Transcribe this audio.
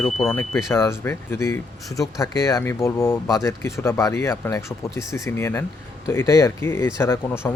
উপর অনেক প্রেশার আসবে। যদি সুযোগ থাকে আমি বলবো বাজেট কিছুটা বাড়িয়ে আপনারা 125 সিসি নিয়ে নেন। তো এটাই আর কি, এছাড়া কোনো সমস্যা।